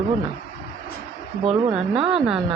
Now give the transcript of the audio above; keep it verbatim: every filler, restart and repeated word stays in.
না, বলবো না, না না না।